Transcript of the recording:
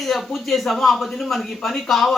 పూజ చేసామో ఆ పొద్దున మనకి ఈ పని కావాలి.